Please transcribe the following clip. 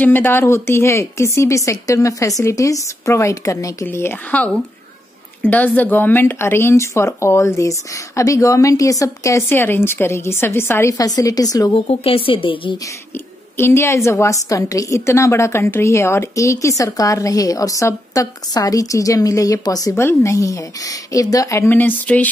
जिम्मेदार होती है किसी भी सेक्टर में फैसिलिटीज प्रोवाइड करने के लिए। How does the government arrange for all this? अभी गवर्नमेंट ये सब कैसे अरेंज करेगी, सभी सारी फैसिलिटीज लोगों को कैसे देगी? India is a vast country, इतना बड़ा कंट्री है और एक ही सरकार रहे और सब तक सारी चीजें मिले, ये पॉसिबल नहीं है। If the administration